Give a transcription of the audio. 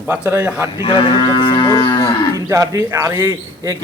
বাচ্চারা এই হাড্ডি গুলা দেখেন কত সুন্দর, তিনটা হাড্ডি। আর এই।